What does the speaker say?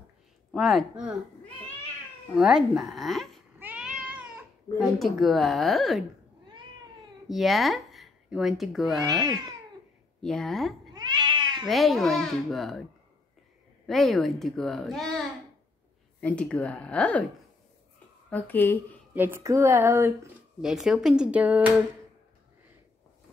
What? What, Ma? Want to go out? Yeah? You want to go out? Yeah? Where you want to go out? Where you want to go out? Want to go out? Okay, let's go out. Let's open the door.